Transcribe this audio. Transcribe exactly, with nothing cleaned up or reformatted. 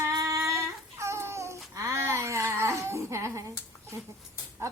Ay, ay, ay.